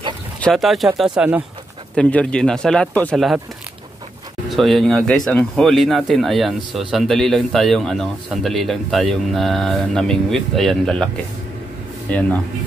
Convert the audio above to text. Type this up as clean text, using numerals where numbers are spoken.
Shout out sa ano, Team Georgina. Sa lahat po, sa lahat. So ayan nga guys, ang huli natin, ayan. So sandali lang tayong ano, sandali lang tayong namingwit. Ayan, lalaki. Ayan o.